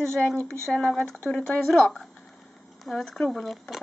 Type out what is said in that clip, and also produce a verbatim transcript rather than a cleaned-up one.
Że ja nie piszę nawet, który to jest rok. Nawet klubu nie pokazuję.